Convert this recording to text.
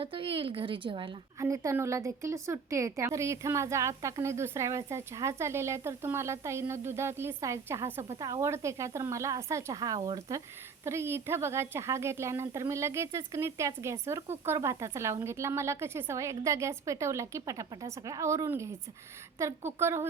तो येईल घरी जेवायला आणि तनूला देखील सुट्टी आहे त्या. तर इथं माझा आता नाही दुसऱ्या वेळचा चहा चाललेला आहे. तर तुम्हाला ताईनं दुधातली साय चहासोबत आवडते का? तर मला असा चहा आवडतो. तर इथं बघा, चहा घेतल्यानंतर मी लगेचच की नाही त्याच गॅसवर कुकर भाताचा लावून घेतला. मला कशी सवय, एकदा गॅस पेटवला की पटापटा सगळं आवरून घ्यायचं. तर कुकर.